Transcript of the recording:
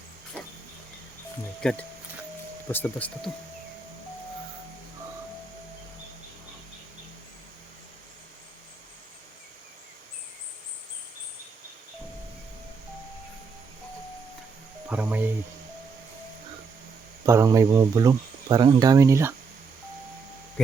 Oh my God. Basta-basta to. Parang may bumubulong. Parang ang dami nila.